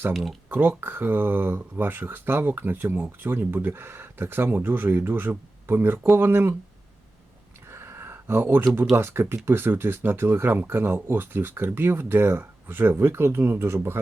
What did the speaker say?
Само крок ваших ставок на цьому аукціоні буде так само дуже і дуже поміркованим. Отже, будь ласка, підписуйтесь на телеграм-канал "Острів Скарбів", де вже викладено дуже багато.